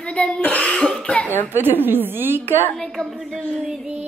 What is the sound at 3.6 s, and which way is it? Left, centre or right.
Music, centre.